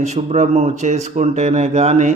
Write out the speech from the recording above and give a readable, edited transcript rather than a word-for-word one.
శుభ్రము చేసుకుంటేనే గాని.